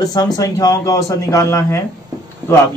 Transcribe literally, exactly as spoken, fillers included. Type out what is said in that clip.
सम संख्याओं का औसत निकालना है तो आप।